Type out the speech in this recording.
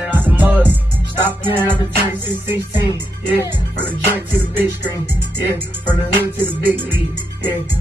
Out the mud. Stop playing, I've been turning since 16, yeah. From the joint to the big screen, yeah. From the hood to the big league, yeah.